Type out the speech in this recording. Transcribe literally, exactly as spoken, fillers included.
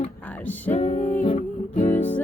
Her şey güzel.